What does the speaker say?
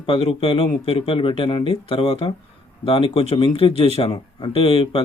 10 రూపాయలు 30 రూపాయలు పెట్టానండి. తర్వాత దాన్ని కొంచెం ఇంక్రీజ్ చేశాను. అంటే